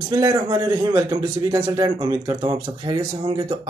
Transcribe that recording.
बिस्मिल्लाहिर्रहमानिर्रहीम, welcome to CB consultant. उम्मीद करता हूँ आप सब खैरियत से होंगे। तो